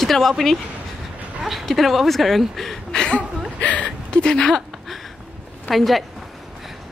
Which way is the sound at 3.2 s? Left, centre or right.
Left.